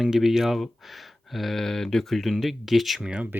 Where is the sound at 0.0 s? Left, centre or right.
Centre.